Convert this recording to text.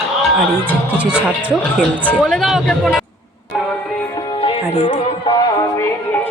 আর এই যে কিছু ছাত্র খেলছে। আর এই দেখো।